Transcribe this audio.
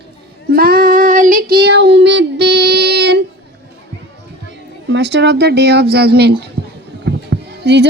Maliki Yawmiddin. Master of the Day of Judgment.